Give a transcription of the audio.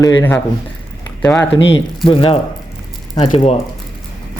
เลยนะครับผม แต่ว่าตัวนี้เบิ่งแล้ว อาจจะบ่